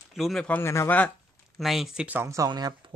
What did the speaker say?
ลุ้นไปพร้อมกันครับว่าใน 12 ซองนะครับ